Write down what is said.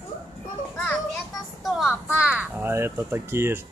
Пап, это что, пап? А это такие.